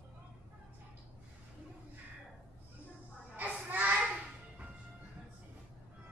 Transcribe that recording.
It's mine.